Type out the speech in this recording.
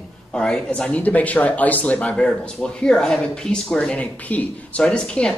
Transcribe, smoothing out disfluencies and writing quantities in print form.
all right, is I need to make sure I isolate my variables. Well, here I have a p squared and a p. So I just can't